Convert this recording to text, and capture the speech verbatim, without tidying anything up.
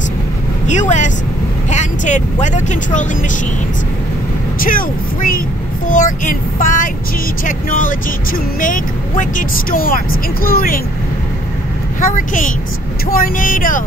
U S patented weather controlling machines, two, three, four, and five G technology to make wicked storms, including hurricanes, tornadoes.